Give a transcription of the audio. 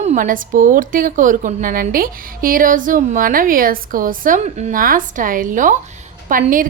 మనస్ఫూర్తిగా కోరుకుంటున్నానండి. ఈరోజు మన వ్యూయర్స్ కోసం నా స్టైల్లో పన్నీర్.